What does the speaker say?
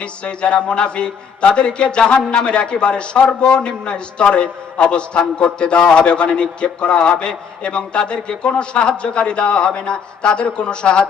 নিশ্চয়ই যারা মুনাফিক তাদেরকে জাহান্নামের একেবারে সর্বনিম্ন স্তরে অবস্থান করতে দেওয়া হবে, ওখানে নিক্ষেপ করা হবে এবং তাদেরকে কোনো সাহায্যকারী দেওয়া হবে না, তাদের কোনো সাহায্য।